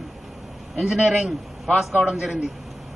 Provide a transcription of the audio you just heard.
Engineering pass కావడం జరిగింది.